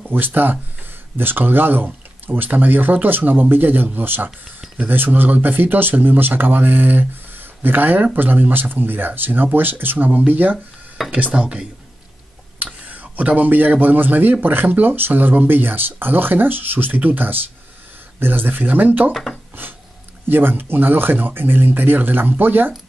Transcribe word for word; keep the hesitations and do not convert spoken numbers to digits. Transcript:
O está descolgado o está medio roto, es una bombilla ya dudosa. Le dais unos golpecitos, si el mismo se acaba de, de caer, pues la misma se fundirá. Si no, pues es una bombilla que está ok. Otra bombilla que podemos medir, por ejemplo, son las bombillas halógenas, sustitutas de las de filamento. Llevan un halógeno en el interior de la ampolla.